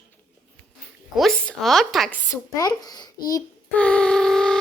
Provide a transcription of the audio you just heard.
Kus, o tak, super. I.